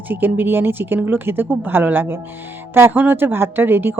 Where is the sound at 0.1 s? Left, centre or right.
Right.